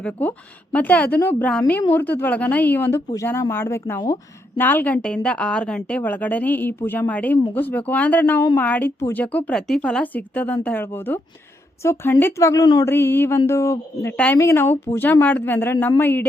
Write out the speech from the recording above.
ಬೇಕು. ಮತ್ತು ಅದನ್ನು ಬ್ರಾಹ್ಮಿ ಮುಹೂರ್ತದ ಒಳಗನ ಈ ಒಂದು ಪೂಜಾನ ಮಾಡ್ಬೇಕು ನಾವು. 4 ಗಂಟೆಯಿಂದ 6 ಗಂಟೆ ಒಳಗಡೆನೇ ಈ ಪೂಜೆ ಮಾಡಿ ಮುಗಿಸ್ಬೇಕು. ಅಂದರೆ ನಾವು ಮಾಡಿದ ಪೂಜೆಗೂ ಪ್ರತಿಫಲ ಸಿಗ್ತದಂತ ಹೇಳ್ಬೋದು. ಸೊ ಖಂಡಿತವಾಗ್ಲೂ ನೋಡ್ರಿ, ಈ ಒಂದು ಟೈಮಿಗೆ ನಾವು ಪೂಜೆ ಮಾಡಿದ್ವಿ ಅಂದ್ರೆ ನಮ್ಮ ಇಡೀ.